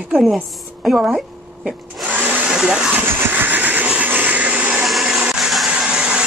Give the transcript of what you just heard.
Goodness. Are you all right? Here. You want to do that?